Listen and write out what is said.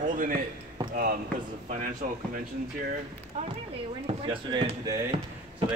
Holding it because of financial conventions here. Oh, really? When Yesterday and today. So they